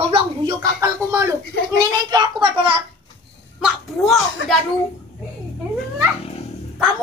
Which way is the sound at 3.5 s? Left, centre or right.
Centre.